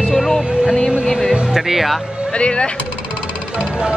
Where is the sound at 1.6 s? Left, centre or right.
Centre.